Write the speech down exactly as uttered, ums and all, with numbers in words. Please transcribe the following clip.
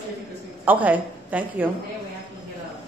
Okay, thank you.